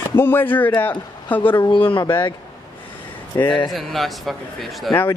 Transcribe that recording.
We'll measure it out. I've got a ruler in my bag. Yeah. That is a nice fucking fish though. Now we